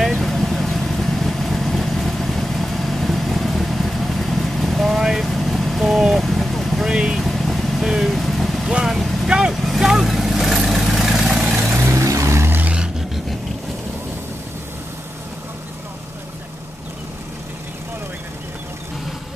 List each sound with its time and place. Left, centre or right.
0.0 s vehicle: centre
6.9 s vehicle: centre
7.2 s vehicle: centre
7.8 s vehicle: centre
8.2 s vehicle: centre
8.6 s vehicle: centre
8.9 s vehicle: centre
9.3 s vehicle: centre
11.9 s vehicle: right